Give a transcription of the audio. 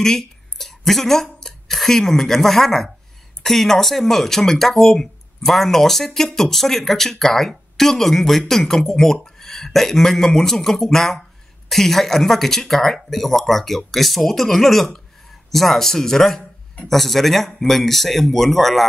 Đi. Ví dụ nhá, khi mà mình ấn vào H này thì nó sẽ mở cho mình tab Home và nó sẽ tiếp tục xuất hiện các chữ cái tương ứng với từng công cụ một. Đấy, mình mà muốn dùng công cụ nào thì hãy ấn vào cái chữ cái đấy, hoặc là kiểu cái số tương ứng là được. Giả sử giờ đây nhá, mình sẽ muốn gọi là.